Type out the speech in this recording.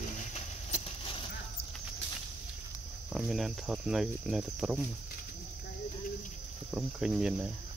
អត់មានណាថតនៅតែព្រំឃើញមានដែរ។